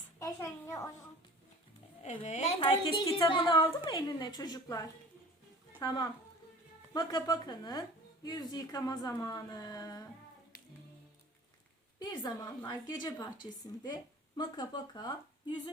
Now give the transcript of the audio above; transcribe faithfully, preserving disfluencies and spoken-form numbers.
Efendim onu. Evet. Ben Herkes kitabını aldı mı eline çocuklar? Tamam. Makapaka'nın yüz yıkama zamanı. Bir zamanlar gece bahçesinde Makapaka yüzünü